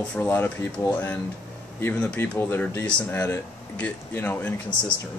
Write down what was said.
For a lot of people, and even the people that are decent at it get, you know, inconsistent.